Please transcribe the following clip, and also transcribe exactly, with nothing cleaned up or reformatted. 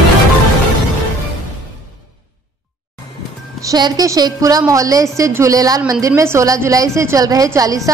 शहर के शेखपुरा मोहल्ले स्थित झूलेलाल मंदिर में सोलह जुलाई से चल रहे चालीसा।